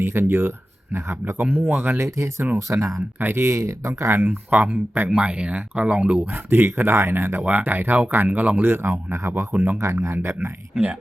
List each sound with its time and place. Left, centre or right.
0.0 s speech: right
1.5 s speech: right
2.0 s speech: right
3.2 s speech: right
4.4 s speech: right
9.7 s speech: right